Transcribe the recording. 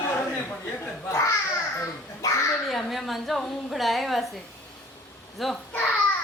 સુંદરિયા મહેમાન જો ઊંઘડા આવ્યા છે જો.